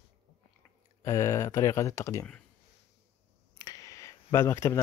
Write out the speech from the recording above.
طريقة التقديم. بعد ما كتبنا.